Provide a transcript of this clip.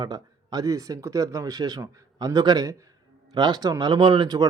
అది శంకుతీర్థం విశేషం. అందుకని రాష్ట్రం నలుమూల నుంచి కూడా.